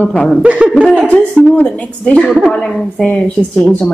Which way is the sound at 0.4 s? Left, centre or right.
Centre.